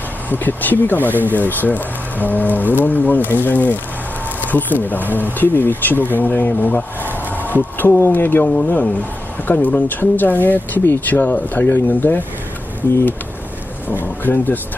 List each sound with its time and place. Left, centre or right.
0.3 s speech: left
13.8 s speech: left